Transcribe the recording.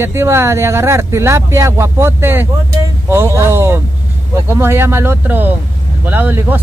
Iniciativa de agarrar tilapia, guapote, o ¿cómo se llama el otro? El volado ligoso.